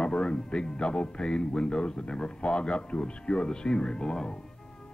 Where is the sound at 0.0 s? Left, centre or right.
Centre.